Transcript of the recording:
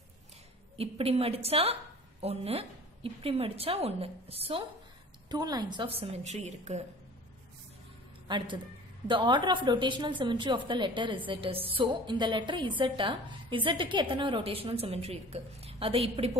இப்படி மடிச்சா ஒன்று, இப்படி மடிச்சா ஒன்று. So two lines of symmetry இருக்கு. அடுத்தது, the order of rotational symmetry of the letter Z is. So இந்த லெட்டர் இசட்டுக்கு எத்தனை ரொட்டேஷனல் சிமெட்ரி இருக்கு? அதை இப்படி.